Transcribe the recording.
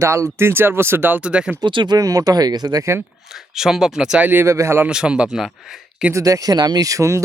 ডাল 3-4 বছর ডাল তো দেখেন প্রচুর পরিমাণ মোটা হয়ে গেছে। দেখেন সম্ভব না, চাইলে এইভাবে হেলানো সম্ভব না। কিন্তু দেখেন আমি সুন্দর।